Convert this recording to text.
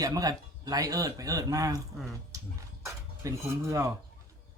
ยดมันก็ไหลเอิดไปเอิดมา เป็นคุ้มเพื่อ